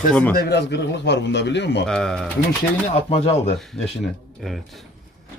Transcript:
Sesinde biraz kırıklık var bunda, biliyor musun? Ha. Bunun şeyini atmaca aldı, eşini. Evet.